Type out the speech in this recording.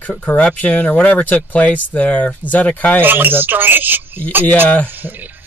Corruption or whatever took place there, Zedekiah ends up strife. Yeah.